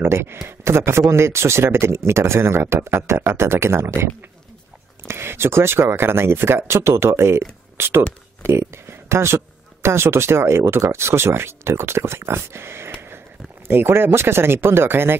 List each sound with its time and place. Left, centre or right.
0.0 s speech: right